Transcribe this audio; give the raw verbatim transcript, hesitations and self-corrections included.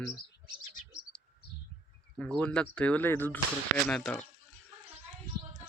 ऊन लागतंय लय, दुसरं काय नाही तर.